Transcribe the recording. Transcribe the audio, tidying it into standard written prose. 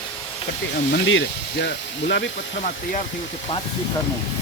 મંદિર જે ગુલાબી પથ્થરમાં તૈયાર થયું છે, 5 શિખરનું.